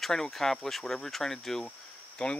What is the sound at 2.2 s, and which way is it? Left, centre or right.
Cricket, left.